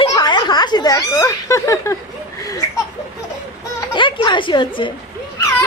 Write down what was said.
ভাইয়ের হাসি দেখো, এ কি হাসি হচ্ছে।